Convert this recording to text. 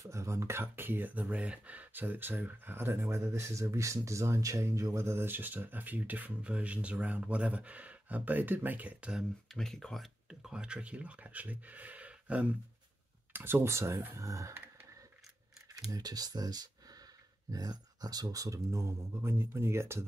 of uncut key at the rear. So I don't know whether this is a recent design change or whether there's just a few different versions around, whatever. But it did make it quite a tricky lock actually. It's also, if you notice, there's, you know, that's all sort of normal, but when you get to